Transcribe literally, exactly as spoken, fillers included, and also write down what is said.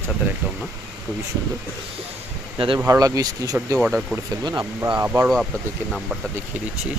হাতের একটা ওড়না, খুবই সুন্দর। যাদের ভালো লাগবে স্ক্রিনশট দিয়ে অর্ডার করে ফেলবেন। আমরা আবারও আপনাদেরকে নাম্বারটা দেখিয়ে দিচ্ছি।